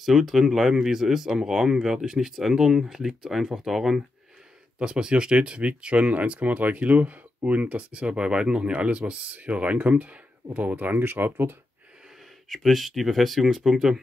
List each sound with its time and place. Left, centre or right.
0.0 s speech: centre; by 11.5 s right
12.4 s speech: centre